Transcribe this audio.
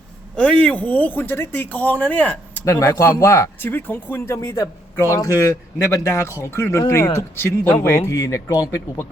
เอ้ยโหคุณจะได้ตีกลองนะเนี่ย นั่นหมายความว่า ชีวิตของคุณจะมีแต่ กลองคือในบรรดาของเครื่องดนตรีทุกชิ้นบนเวทีเนี่ยกลองเป็นอุป